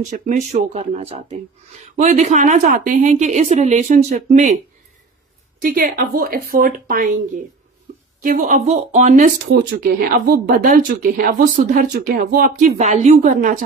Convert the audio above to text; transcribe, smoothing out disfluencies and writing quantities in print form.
में शो करना चाहते हैं। वो ये दिखाना चाहते हैं कि इस रिलेशनशिप में, ठीक है, अब वो एफर्ट पाएंगे, कि वो अब वो ऑनेस्ट हो चुके हैं, अब वो बदल चुके हैं, अब वो सुधर चुके हैं, वो आपकी वैल्यू करना चाहते।